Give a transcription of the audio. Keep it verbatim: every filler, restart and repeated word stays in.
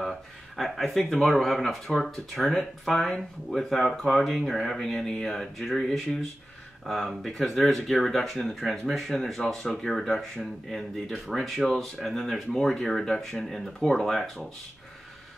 Uh, I, I think the motor will have enough torque to turn it fine without cogging or having any uh, jittery issues, um, because there is a gear reduction in the transmission, there's also gear reduction in the differentials, and then there's more gear reduction in the portal axles.